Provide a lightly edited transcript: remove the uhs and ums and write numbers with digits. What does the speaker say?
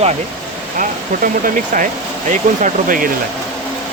आहे हा छोटा मोठा मिक्स आहे, हा 59 रुपये गेलेला आहे.